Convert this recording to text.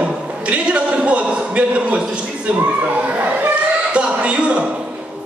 Третий раз приходит, смерть домой, стучится ему. Так, ты Юра?